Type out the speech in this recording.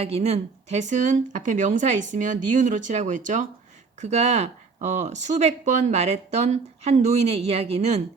이야기는, that은 앞에 명사 있으면 니은으로 치라고 했죠. 그가 수백 번 말했던 한 노인의 이야기는.